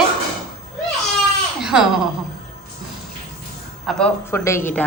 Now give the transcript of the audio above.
അപ്പോൾ ഫുഡ് കഴിക്കിട്ടാ.